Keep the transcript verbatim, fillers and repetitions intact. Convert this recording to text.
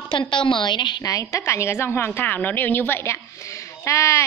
Thân tơ mới này. Đấy, tất cả những cái dòng hoàng thảo nó đều như vậy đấy ạ. Đây.